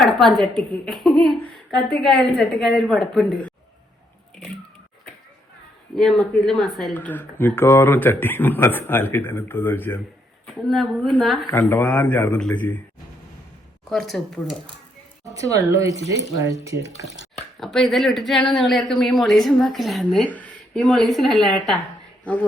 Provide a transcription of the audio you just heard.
പടപ്പാൻ ചട്ടിക്ക്, കത്തിക്കായാലും ചട്ടിക്കായാലും ഒരു പടപ്പുണ്ട്. ഇനി നമുക്ക് ഇതിൽ മസാല ഇട്ട് കൊടുക്കാം. മിക്കവാറും ചട്ടി മസാല ഇടാൻ എത്ര സംശയം. എന്നാ വീണ. കണ്ടമാനം ചാടുന്നിട്ടില്ല ചേച്ചി. കുറച്ച് ഉപ്പിടുക, കുറച്ച് വെള്ളം ഒഴിച്ചിട്ട് വഴറ്റിയെടുക്കുക. അപ്പോൾ ഇതെല്ലാം ഇട്ടിട്ടാണ് നിങ്ങൾ മീൻ മൊളീസം വെക്കലാന്ന്. മീൻ മൊളീസിനല്ല കേട്ടാ, നമുക്ക്.